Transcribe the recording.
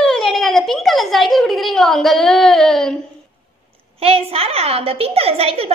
எனக்கு அந்த pink colour cycle கொடுக்குறீங்களா அங்கிள்? ஹே சாரா, அந்த pink colour cycle.